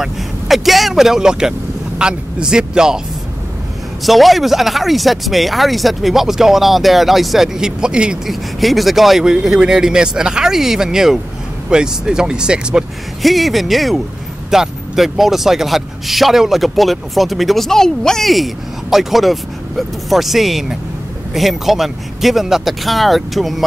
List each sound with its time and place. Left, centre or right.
0.0 s speech: centre
4.0 s speech: centre
8.5 s speech: centre